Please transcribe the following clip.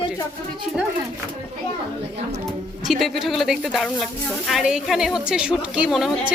চিতই পিঠাগুলো দেখতে দারুণ লাগছে। আর এখানে হচ্ছে শুটকি মনে হচ্ছে।